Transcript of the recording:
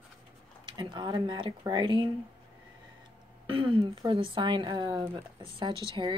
An automatic writing for the sign of Sagittarius.